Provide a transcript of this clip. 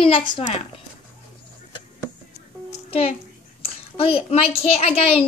Next round. Okay. Okay, my kit, I got a